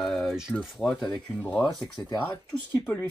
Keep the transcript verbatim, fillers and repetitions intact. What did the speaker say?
Euh, je le frotte avec une brosse, et cetera. Tout ce qui peut lui